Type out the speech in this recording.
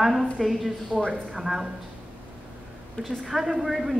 Final stages or it's come out, which is kind of weird when